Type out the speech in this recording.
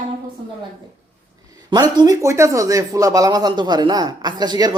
আমার পছন্দ লাগবে। মানে তুমি কইতাছো যে ফুলা বালা মাছ আনতে পারে না, আজকে স্বীকার।